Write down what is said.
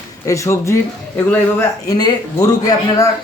এই সবজির এগুলো এইভাবে এনে গরুকে আপনারা।